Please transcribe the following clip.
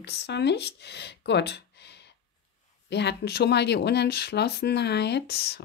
Zwar nicht. Gut. Wir hatten schon mal die Unentschlossenheit.